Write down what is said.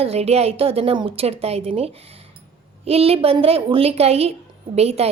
Ready ಆಯಿತು, ಅದನ್ನು ಮುಚ್ಚಿಡ್ತಾ ಇದ್ದೀನಿ. ಇಲ್ಲಿ ಬಂದರೆ ಹುರುಳಿಕಾಯಿ ಬೇಯ್ತಾ.